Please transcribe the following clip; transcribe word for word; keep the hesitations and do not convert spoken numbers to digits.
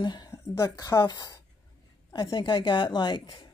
The cuff, I think I got like